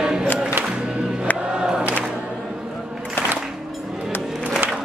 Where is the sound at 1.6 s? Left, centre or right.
Centre.